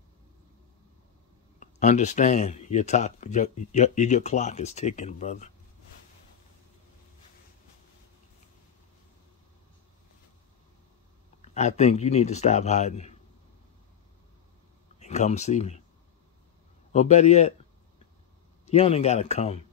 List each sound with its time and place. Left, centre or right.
1.6 s speech: left
11.4 s speech: centre
15.0 s speech: left
16.9 s a sound: left
18.7 s speech: centre